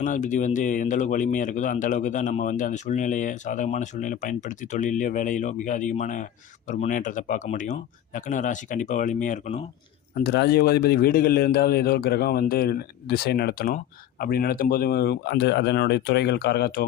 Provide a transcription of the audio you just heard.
லக்னாதிபதி வந்து எந்த அளவுக்கு வலிமையாக இருக்குதோ அந்த அளவுக்கு தான் நம்ம வந்து அந்த சூழ்நிலையை, சாதகமான சூழ்நிலையை பயன்படுத்தி தொழிலையோ வேலையிலோ மிக அதிகமான ஒரு முன்னேற்றத்தை பார்க்க முடியும். லக்ன ராசி கண்டிப்பாக வலிமையாக இருக்கணும். அந்த ராஜயோகாதிபதி வீடுகளில் இருந்தாவது ஏதோ ஒரு கிரகம் வந்து திசை நடத்தணும். அப்படி நடத்தும்போது அந்த அதனுடைய துறைகள் காரகத்துவம்.